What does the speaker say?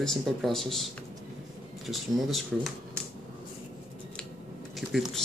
Very simple process. Just remove the screw, keep it.